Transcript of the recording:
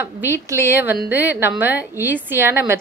வீட்லேயே வந்து நம்ம ஈஸியான